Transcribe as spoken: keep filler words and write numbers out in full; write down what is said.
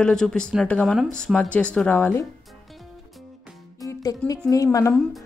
చూపిస్తున్నట్టుగా మనం స్మజ్ చేస్తూ రావాలి. ఈ టెక్నిక్ని మనం